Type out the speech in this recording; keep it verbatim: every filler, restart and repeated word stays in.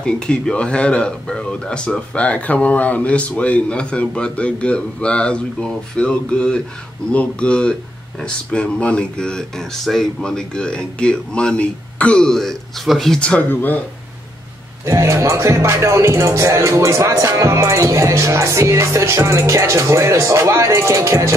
Keep your head up, bro. That's a fact. Come around this way, nothing but the good vibes. We gonna feel good, look good, and spend money good, and save money good, and get money good. Fuck you talking about? Montclair, I don't need no tag. You waste my time, my money extra. I see they still trying to catch up with us. Oh, why they can't catch up?